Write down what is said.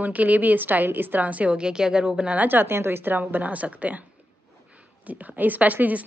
उनके लिए भी ये स्टाइल इस तरह से हो गया कि अगर वो बनाना चाहते हैं तो इस तरह वो बना सकते हैं। स्पेशली जिस।